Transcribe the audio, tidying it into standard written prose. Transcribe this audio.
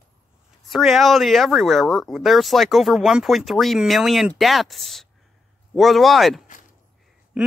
It's reality everywhere. There's like over 1.3 million deaths worldwide.